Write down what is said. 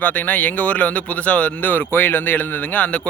பார்த்தீங்கன்னா எங்கள் ஊரில் வந்து புதுசாக வந்து ஒரு கோயில் வந்து எழுந்ததுங்க. அந்த